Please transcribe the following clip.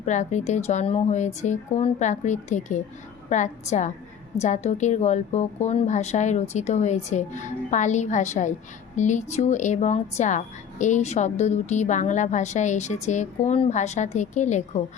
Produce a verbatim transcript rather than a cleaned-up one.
প্রাকৃতের জন্ম হয়েছে কোন প্রাকৃত থেকে? প্রাচ্যা। জাতকের গল্প কোন ভাষায় রচিত হয়েছে? পালি ভাষায়। লিচু এবং চা এই শব্দ দুটি বাংলা ভাষায় এসেছে কোন ভাষা থেকে লেখো।